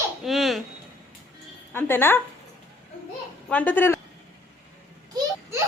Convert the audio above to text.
అంతేనా? 1 2 3.